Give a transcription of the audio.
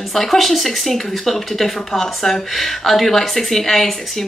Like question 16 could be split up to different parts, so I'll do like 16A, 16B.